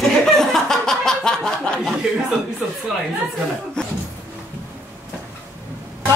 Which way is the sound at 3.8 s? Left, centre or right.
Centre.